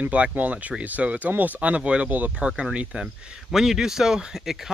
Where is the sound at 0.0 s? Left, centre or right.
Right.